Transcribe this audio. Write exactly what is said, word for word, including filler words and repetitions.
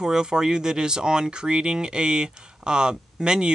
Tutorial for you that is on creating a uh, menu.